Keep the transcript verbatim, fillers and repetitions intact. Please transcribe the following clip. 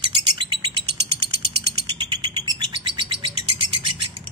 (no speech)